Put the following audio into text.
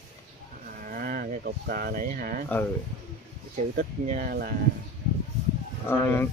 À, cái cột cờ này hả? Ừ. Cái sự tích nha là.